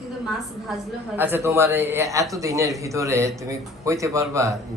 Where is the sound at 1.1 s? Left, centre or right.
Centre.